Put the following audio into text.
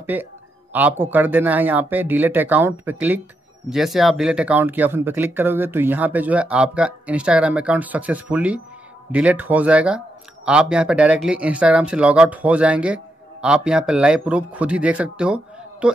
पे आपको कर देना है यहाँ पे डिलीट अकाउंट पे क्लिक। जैसे आप डिलीट अकाउंट के ऑप्शन पे क्लिक करोगे तो यहाँ पे जो है आपका Instagram account successfully delete हो जाएगा। आप यहाँ पे डायरेक्टली इंस्टाग्राम से लॉग आउट हो जाएंगे। आप यहाँ पे लाइव प्रूफ खुद ही देख सकते हो। तो।